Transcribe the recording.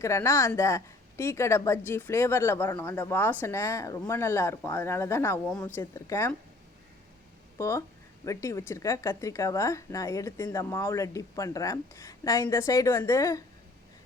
அந்த டீ கடை பஜ்ஜி ஃப்ளேவரில் வரணும். அந்த வாசனை ரொம்ப நல்லாயிருக்கும். அதனால தான் நான் ஓமம் சேர்த்துருக்கேன். இப்போது வெட்டி வச்சுருக்க கத்திரிக்காவை நான் எடுத்து இந்த மாவில் டிப் பண்ணுறேன். நான் இந்த சைடு வந்து